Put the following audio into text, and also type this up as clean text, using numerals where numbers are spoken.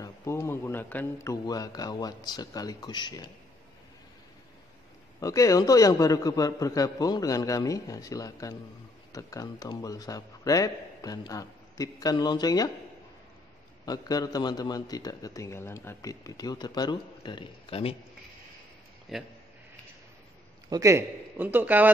Rabu menggunakan dua kawat sekaligus ya. Oke, untuk yang baru bergabung dengan kami ya, silahkan tekan tombol subscribe dan aktifkan loncengnya agar teman-teman tidak ketinggalan update video terbaru dari kami ya. Oke, untuk kawat.